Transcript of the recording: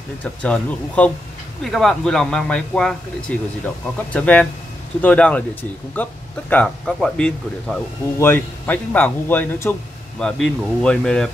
Nên chập chờn lúc cũng không. Quý vị các bạn vui lòng mang máy qua cái địa chỉ của didongcaocap.vn. Chúng tôi đang là địa chỉ cung cấp tất cả các loại pin của điện thoại Huawei, máy tính bảng Huawei nói chung và pin của Huawei.